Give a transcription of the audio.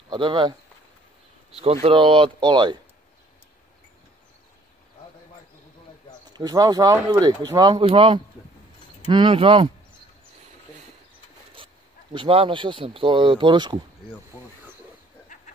A jdeme zkontrolovat olej. Už mám, dobrý, už mám. Už mám. Už mám, našel jsem to položku. Jo, položku.